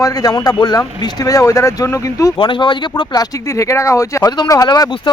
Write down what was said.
তোমাদেরকে যেমনটা বললাম, বৃষ্টি ভেজা ওয়েদারের জন্য কিন্তু গণেশ বাবাজিকে পুরো প্লাস্টিক দিয়ে ঢেকে রাখা হয়েছে। হয়তো তোমরা ভালোভাবে বুঝতে